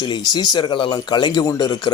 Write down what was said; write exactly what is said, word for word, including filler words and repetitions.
சொல்லி சீசர்களெல்லாம் கலங்கி கொண்டு இருக்கிற.